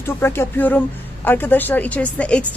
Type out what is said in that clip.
Toprak yapıyorum. Arkadaşlar içerisine ekstra